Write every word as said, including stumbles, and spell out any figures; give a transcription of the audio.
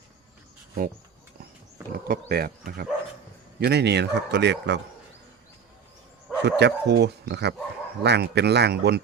หก แล้วก็แปดนะครับ อยู่ในนี้นะครับตัวเลขเรา ชุดจับคู่นะครับ ล่างเป็นล่างบน